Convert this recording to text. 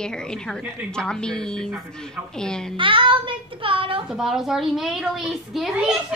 Get her in her jammies and I'll make the bottle. The bottle's already made, Elise. Give me.